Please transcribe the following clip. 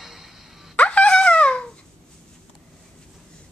Ah!